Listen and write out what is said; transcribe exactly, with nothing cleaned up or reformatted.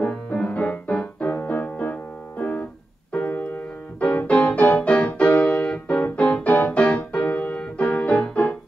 (no speech)